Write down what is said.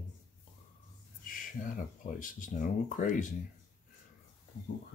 Shadow places. Now don't go crazy. Don't go crazy.